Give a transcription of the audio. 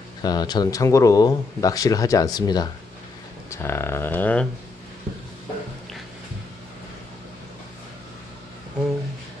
자, 저는 참고로 낚시를 하지 않습니다. 자,